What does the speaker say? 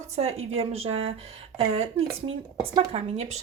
Chcę i wiem, że nic mi smakami nie.